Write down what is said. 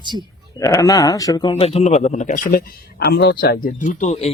না শফিক ভাই, ধন্যবাদ আপনাকে। আসলে আমরাও চাই যে দ্রুত এই